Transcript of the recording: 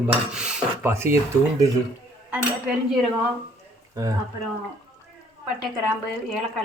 பசியை தூண்டுது. அந்த பெருஞ்சீரகம், அப்புறம் பட்டை கிராம்பு ஏலக்காய்.